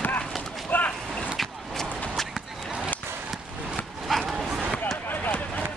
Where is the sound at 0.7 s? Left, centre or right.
Left.